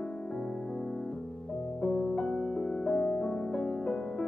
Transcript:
(no speech)